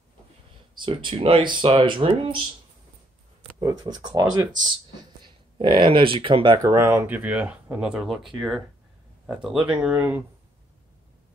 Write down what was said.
So two nice size rooms, both with closets. And as you come back around, give you another look here at the living room.